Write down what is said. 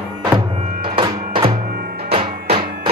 (no speech)